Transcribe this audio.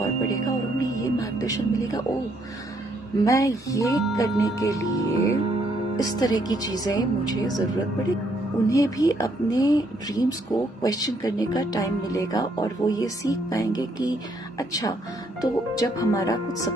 और बढ़ेगा और उन्हें ये मार्गदर्शन मिलेगा, ओ मैं ये करने के लिए इस तरह की चीज़ें मुझे ज़रूरत पड़े। उन्हें भी अपने ड्रीम्स को क्वेश्चन करने का टाइम मिलेगा और वो ये सीख पाएंगे कि अच्छा, तो जब हमारा कुछ।